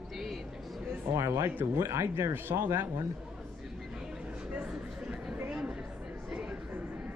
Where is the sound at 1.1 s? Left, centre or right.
Right.